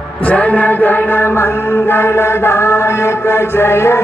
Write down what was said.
जनगण मंगलदायक जय।